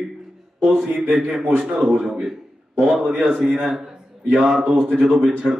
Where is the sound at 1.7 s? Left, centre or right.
Centre.